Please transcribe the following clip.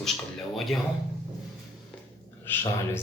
Сушка для одягу. Жалюзі.